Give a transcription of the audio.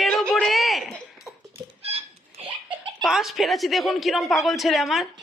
এর উপরে পাশ ফেরাচ্ছি, দেখুন কিরম পাগল ছেলে আমার।